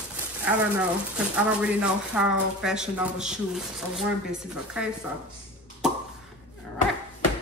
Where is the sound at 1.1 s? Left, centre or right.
Centre.